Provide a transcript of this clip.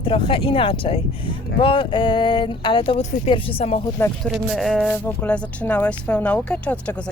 Trochę inaczej, ale to był Twój pierwszy samochód, na którym w ogóle zaczynałeś swoją naukę, czy od czego?